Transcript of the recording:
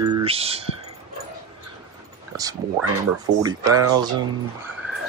Got some Warhammer 40,000.